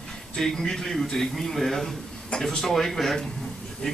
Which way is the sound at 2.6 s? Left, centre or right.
Centre.